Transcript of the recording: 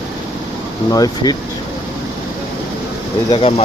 9 fit. এই জায়গায়।